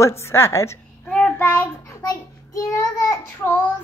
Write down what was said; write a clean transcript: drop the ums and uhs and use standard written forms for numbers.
What's that? They're bags. Like, do you know the trolls?